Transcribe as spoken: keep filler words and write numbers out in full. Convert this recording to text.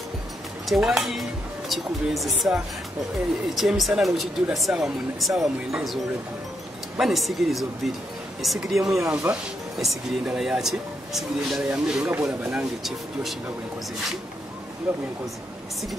Tewali kikubeezesa ekyemisana n'okijjula ssaawa mwenda ez'olweggulo. Ba n'essigirizo bbiri, essigiri emu yanva, essigiri endala yaki, essigiri endala ya mmere, nga bw'olaba nange Chef Josh nga bwenkoze eki, nga bwenkoze essigiri.